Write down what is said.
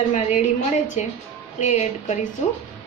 Ready મળે છે એ add કરીશું.